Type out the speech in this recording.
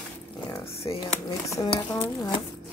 Yeah, see, I'm mixing that on up.